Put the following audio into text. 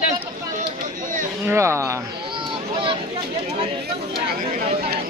Ra.